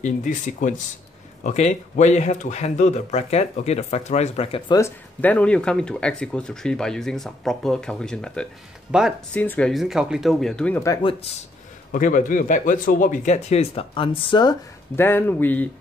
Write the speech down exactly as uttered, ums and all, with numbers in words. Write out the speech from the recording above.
In this sequence, okay, where you have to handle the bracket, okay, the factorized bracket first, then only you come into x equals to three by using some proper calculation method. But since we are using calculator, we are doing a backwards. Okay, we're doing a backwards, so what we get here is the answer. Then we